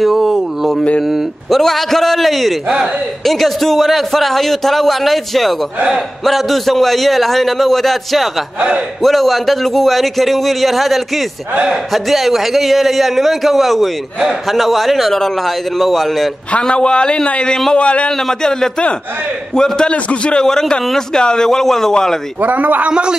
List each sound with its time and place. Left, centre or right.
0.0 s a sound: centre
1.5 s a man's voice: centre
16.6 s speech: left
18.1 s a man's voice: centre
19.9 s a man's voice: left
20.3 s a man's voice: centre
21.5 s a man's voice: centre
22.4 s a man's voice: right
22.8 s a man's voice: right